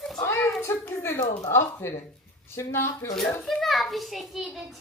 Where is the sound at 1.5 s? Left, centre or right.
Left.